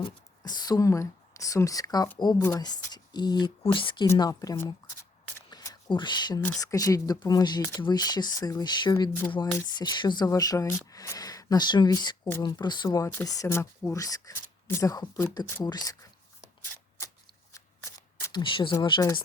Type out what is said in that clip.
Суми, Сумська область і Курський напрямок. Курщина. Скажіть, допоможіть вищі сили, що відбувається, що заважає нашим військовим просуватися на Курськ, захопити Курськ, що заважає.